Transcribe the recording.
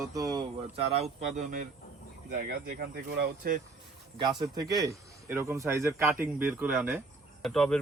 তো চারা উৎপাদনের জায়গা, যেখান থেকে ওরা হচ্ছে গাছের থেকে এরকম সাইজের কাটিং বের করে আনে টবের।